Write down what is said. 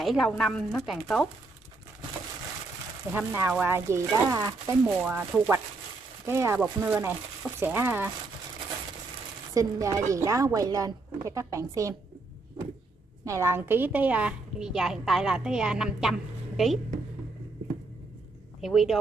Để lâu năm nó càng tốt. Thì hôm nào gì đó tới mùa thu hoạch cái bột nưa này, Út sẽ xin gì đó quay lên cho các bạn xem. Này là ký tới bây giờ hiện tại là tới 500 ký. Thì video.